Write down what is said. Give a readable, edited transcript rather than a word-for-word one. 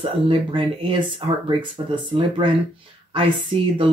Libran is heartbreaks for this Libran. I see the